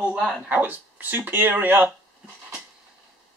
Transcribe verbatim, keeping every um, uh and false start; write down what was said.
All that and how it's superior.